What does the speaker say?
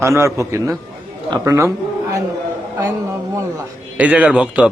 আনোয়ার ফকির না? আপনার নাম? মোল্লা। এই জায়গার ভক্ত।